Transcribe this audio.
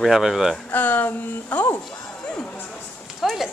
We have over there? Oh, toilet.